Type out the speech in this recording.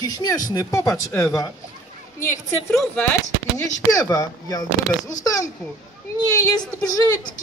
Śmieszny, popatrz, Ewa. Nie chce fruwać. I nie śpiewa, jakby bez ustanku. Nie jest brzydki.